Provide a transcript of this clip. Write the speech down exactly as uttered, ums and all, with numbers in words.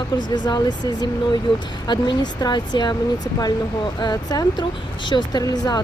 Також зв'язалися зі мною адміністрація муніципального е, центру, що стерилізатор.